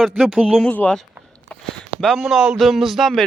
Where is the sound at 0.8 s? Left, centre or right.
Left.